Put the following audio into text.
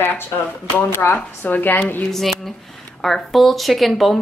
Batch of bone broth. So again, using our full chicken bone